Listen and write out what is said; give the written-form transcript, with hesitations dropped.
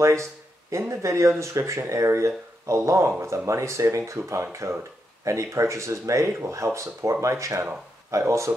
Placed in the video description area along with a money-saving coupon code. Any purchases made will help support my channel. I also